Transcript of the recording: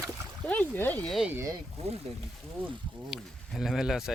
এই এই এই এই, cool baby, cool cool. మెల్లమెల్ల.